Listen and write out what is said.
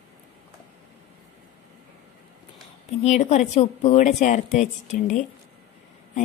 പിന്നീട് കുറച്ച് ഉപ്പ് കൂടെ ചേർത്ത് വെച്ചിട്ടുണ്ട്.